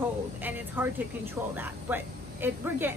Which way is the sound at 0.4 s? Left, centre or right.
Centre.